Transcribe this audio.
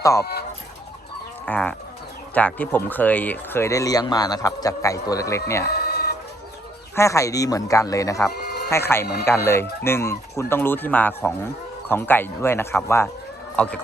ตอบ จากที่ผมเคยได้เลี้ยงมานะครับ จากไก่ตัวเล็กๆ เนี่ย ให้ไข่ดีเหมือนกันเลยนะครับ ให้ไข่เหมือนกันเลยหนึ่งคุณต้องรู้ที่มาของไก่ด้วยนะครับ ว่าออกจาก